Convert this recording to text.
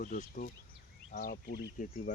દોસ્તો, આ પૂરી ખેતીવાડી.